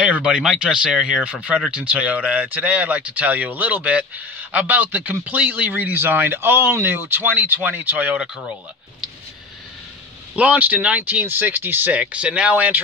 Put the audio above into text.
Hey everybody, Mike Dressaire here from Fredericton Toyota. Today I'd like to tell you a little bit about the completely redesigned, all-new 2020 Toyota Corolla. Launched in 1966 and now entering